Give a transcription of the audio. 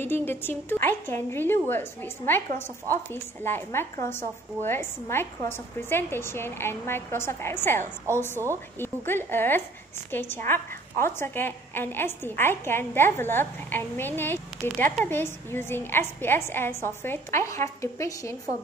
Leading the team too. I can really work with Microsoft Office like Microsoft Word, Microsoft Presentation, and Microsoft Excel. Also, in Google Earth, SketchUp, AutoCAD, and ST. I can develop and manage the database using SPSS software. I have the passion for